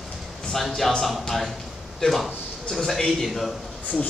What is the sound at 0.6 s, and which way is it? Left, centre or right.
Speech, centre.